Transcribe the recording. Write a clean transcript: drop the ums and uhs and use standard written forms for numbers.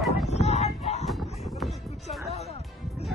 No se escucha nada.